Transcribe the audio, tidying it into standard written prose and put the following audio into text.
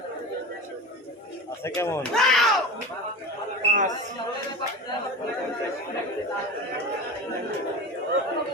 আছে কেমন?